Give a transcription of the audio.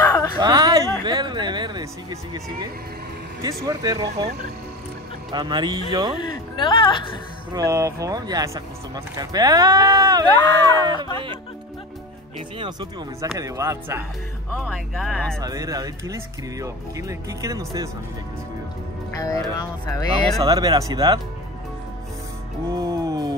¡Ay, verde, verde! Sigue, sigue, sigue. ¡Qué suerte, rojo! Amarillo. ¡No! Rojo. Ya se acostumbró a sacar. ¡Ah, verde! Y enséñanos su último mensaje de WhatsApp. Oh my God. Vamos a ver, ¿quién le escribió? ¿Qué creen ustedes, familia, que le escribió? A ver, vamos a ver. Vamos a dar veracidad.